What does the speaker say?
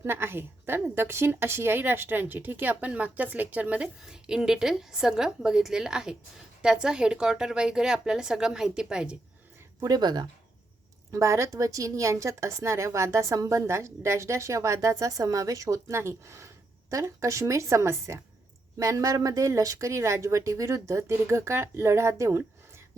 आहे? तर दक्षिण आशियाई राष्ट्रांची. ठीक आहे, आपण मागच्याच लेक्चरमध्ये इन डिटेल सगळं बघितलेलं आहे. त्याचं हेडक्वार्टर वगैरे आपल्याला सगळं माहिती पाहिजे. पुढे बघा, भारत व चीन यांच्यात असणाऱ्या वादासंबंधात डॅश डॅश या वादाचा समावेश होत नाही. तर काश्मीर समस्या. म्यानमारमध्ये लष्करी राजवटीविरुद्ध दीर्घकाळ लढा देऊन.